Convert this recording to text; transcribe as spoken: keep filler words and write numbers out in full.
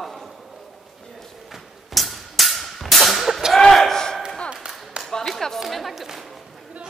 A, Wika, w sumie nagrywa.